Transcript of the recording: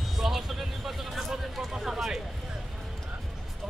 প্রহসনের নির্বাচন আমরা বর্জন করবো সবাই।